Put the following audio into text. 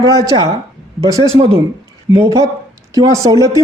महामंडळाच्या बसेसमधून मोफत किंवा सवलती.